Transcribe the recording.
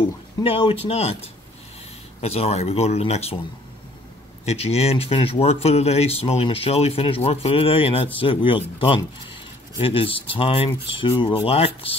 No, it's not. That's all right. We go to the next one. Itchy Ange finished work for the day. Smelly Michelly finished work for the day. And that's it. We are done. It is time to relax.